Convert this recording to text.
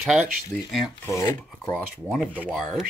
Attach the Amprobe across one of the wires.